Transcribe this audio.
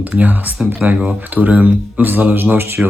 Dnia następnego, w którym w zależności od